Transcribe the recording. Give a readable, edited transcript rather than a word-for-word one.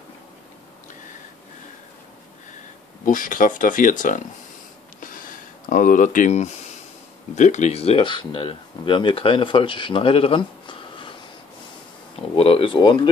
Bushcrafter 14. Also das ging wirklich sehr schnell. Und wir haben hier keine falsche Schneide dran. Aber da ist ordentlich.